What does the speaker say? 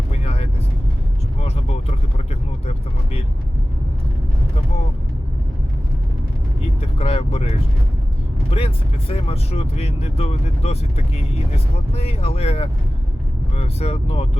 Зупиняєтесь, щоб можна було трохи протягнути автомобіль. Тому їдьте вкрай обережні. В принципі, цей маршрут, він не досить такий і не складний, але все одно тут.